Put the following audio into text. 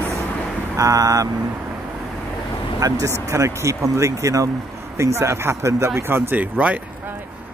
And just kind of keep on linking on things that have happened that we can't do, right? Right.